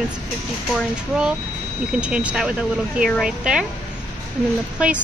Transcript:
It's a 54-inch roll. You can change that with a little gear right there. And then the